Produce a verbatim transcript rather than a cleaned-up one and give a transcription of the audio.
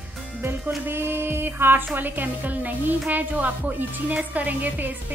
बिल्कुल भी हार्श वाले केमिकल नहीं है जो आपको इचीनेस करेंगे फेस पे।